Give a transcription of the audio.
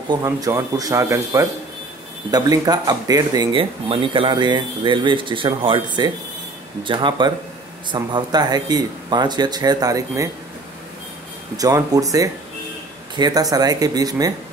को हम जौनपुर शाहगंज पर डबलिंग का अपडेट देंगे मनीकलां railway station halt से, जहां पर संभवतः है कि 5 या 6 तारीख में जौनपुर से खेतासराय के बीच में